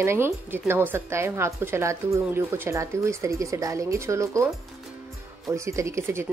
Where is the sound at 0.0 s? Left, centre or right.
Right.